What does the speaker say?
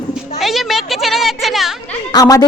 এই যে মেঘকে চেনা যাচ্ছে না। আমাদের।